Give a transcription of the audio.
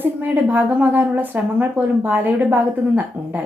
സിനിമയുടെ ഭാഗമാകാനുള്ള ശ്രമങ്ങൾ പോലും ബാലയുടെ ഭാഗത്തുനിന്ന് ഉണ്ടായി.